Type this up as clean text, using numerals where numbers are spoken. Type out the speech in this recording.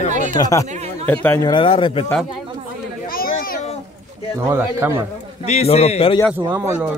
Esta señora da a respetar. No, las camas. Dice, los roperos ya sumamos.